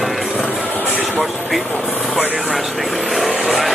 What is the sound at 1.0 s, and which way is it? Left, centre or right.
Vehicle, centre.